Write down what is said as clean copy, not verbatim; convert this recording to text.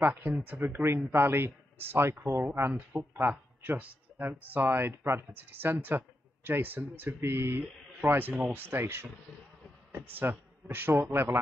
Back into the Green Valley cycle and footpath just outside Bradford city centre, adjacent to the Frizinghall station. It's a short level